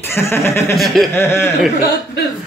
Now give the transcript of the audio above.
Brought this.